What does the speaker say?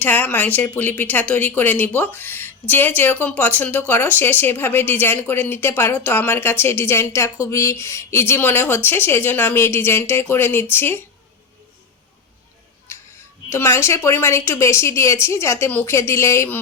মাংসের পুলি পিঠা তৈরি করে নিব। যে যেরকম পছন্দ করো সে সেভাবে ডিজাইন করে নিতে পারো। তো আমার কাছে ডিজাইনটা খুবই ইজি মনে হচ্ছে, সেই জন্য আমি এই ডিজাইনটাই করে নিচ্ছি। তো মাংসের পরিমাণ একটু বেশি দিয়েছি যাতে মুখে দিলেই